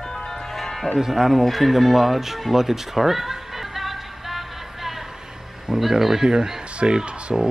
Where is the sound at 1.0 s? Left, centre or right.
Centre.